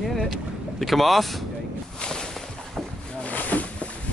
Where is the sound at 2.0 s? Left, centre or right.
Centre.